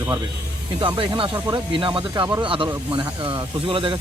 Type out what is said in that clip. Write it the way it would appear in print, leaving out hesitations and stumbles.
পারবে। কিন্তু আমরা এখানে আসার পরে বিনা আমাদেরকে আবারও আদালত মানে সচিবালয় দেখা।